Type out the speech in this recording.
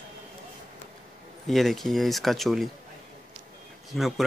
ये देखिए, ये इसका चोली, इसमें पूरा।